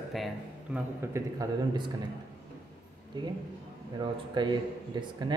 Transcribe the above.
सकते हैं। तो मैं आपको करके दिखा देता हूँ डिस्कनेक्ट, ठीक है। मेरा हो चुका है ये डिस्कनेक्ट।